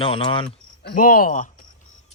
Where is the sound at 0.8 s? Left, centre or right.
Left.